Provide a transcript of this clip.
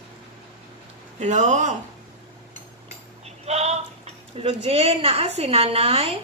Hello? Hello? Hello, Jen. Naa si nanay?